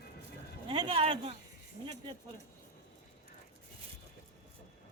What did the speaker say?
Minute 1.5 পরে।